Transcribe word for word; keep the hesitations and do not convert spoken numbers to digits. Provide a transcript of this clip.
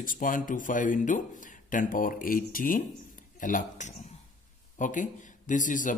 Six point two five into ten power eighteen electron. Okay, this is the.